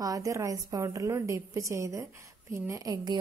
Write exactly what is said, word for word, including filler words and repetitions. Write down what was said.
ആദ്യം rice പൗഡറിൽ dip ചെയ്ത് പിന്നെ എഗ്ഗ്.